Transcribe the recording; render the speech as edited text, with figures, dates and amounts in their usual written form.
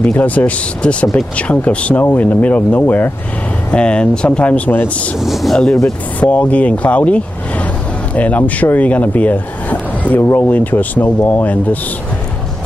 Because there's just a big chunk of snow in the middle of nowhere, and sometimes when it's a little bit foggy and cloudy, and I'm sure you're gonna you roll into a snowball and just.